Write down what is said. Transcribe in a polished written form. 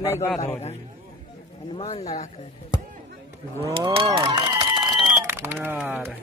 नहीं गोल करेगा, बर्बाद हो जाएंगे। अनुमान लगाकर। गोल यार।